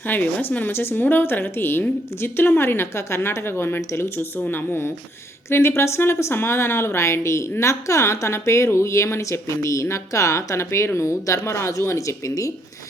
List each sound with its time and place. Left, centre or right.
0.0 s speech: left
4.4 s a woman's voice: left